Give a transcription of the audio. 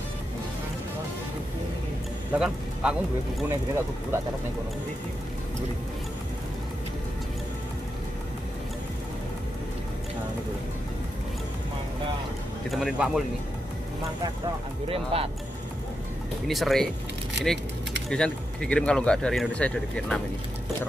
Lah kan aku duwe bukune, gini tak buku tak catat ning kono. Mburi. Nah, ini dulu. Mangga. Ditemenin Pak Mul ini. Mangga tok, anggure 4. Ini serai. Ini biasanya dikirim kalau nggak dari Indonesia ya dari Vietnam ini.